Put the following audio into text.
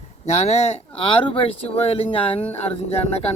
ഞാൻ ആരുപേക്ഷിച്ച് പോയാലും ഞാൻ അർജുൻ ചേട്ടനെ.